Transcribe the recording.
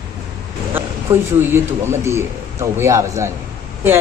ꯑꯩꯈꯣꯏꯁꯨ ꯌꯨꯇꯨꯕ ꯑꯃꯗꯤ ꯇꯧꯕ ꯌꯥꯕꯖꯥꯠꯅꯤ꯫